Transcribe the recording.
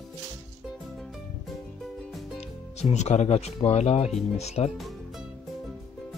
Smooth ካደረጋችሁት በኋላ ይሄን ይመስላል።